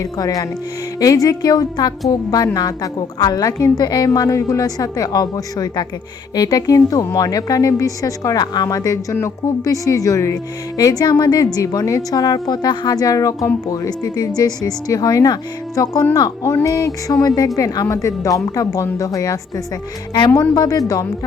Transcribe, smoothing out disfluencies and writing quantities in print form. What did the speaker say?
করে আনে। এই যে কেউ থাকুক বা না থাকুক, আল্লাহ কিন্তু এই মানুষগুলোর সাথে অবশ্যই থাকে। এটা কিন্তু মনে প্রাণে বিশ্বাস করা আমাদের জন্য খুব বেশি জরুরি। এই যে আমাদের জীবনে চলার পথে হাজার রকম পরিস্থিতির যে সৃষ্টি হয় না, তখন না অনেক সময় দেখবেন আমাদের দমটা বন্ধ হয়ে আসতেছে, এমনভাবে দমটা।